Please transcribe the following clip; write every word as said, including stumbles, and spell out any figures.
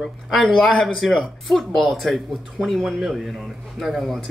I ain't gonna lie, I haven't seen a football tape with twenty-one million on it. Not gonna lie to you.